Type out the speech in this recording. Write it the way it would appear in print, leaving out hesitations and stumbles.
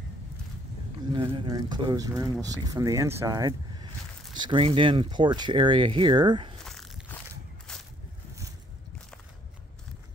Another enclosed room we'll see from the inside. Screened in porch area here.